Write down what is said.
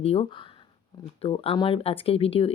দিও। তো আমার আজকের ভিডিও।